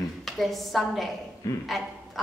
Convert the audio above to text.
this Sunday at